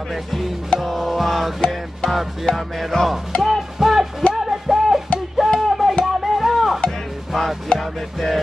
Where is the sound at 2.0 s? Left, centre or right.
Left.